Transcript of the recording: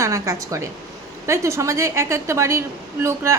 নানা কাজ করে, তাই তো? সমাজে এক একটা বাড়ির লোকরা।